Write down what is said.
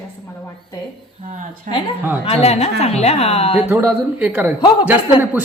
असं मला वाटतंय. हा, छान. है ना? हा, आल्या ना चांगल्या? हा. हे थोडं अजून एक करायचं. हो, जास्त नाही.